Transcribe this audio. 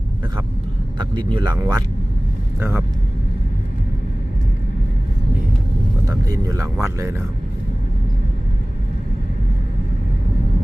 นะครับ ตักดินอยู่หลังวัด นะครับ นี่มาตักดินอยู่หลังวัดเลยนะครับ